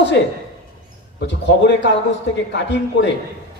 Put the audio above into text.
বসে? বলছে খবরের কাগজ থেকে কাটিং করে।